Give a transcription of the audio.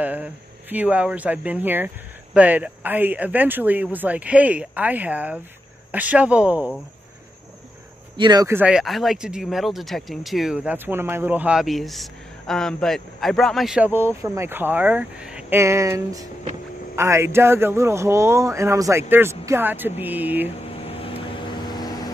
The few hours I've been here, but I eventually was like, hey, I have a shovel. You know, because I like to do metal detecting too. That's one of my little hobbies. But I brought my shovel from my car and I dug a little hole and I was like, there's got to be